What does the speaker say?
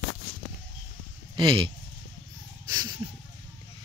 Hey.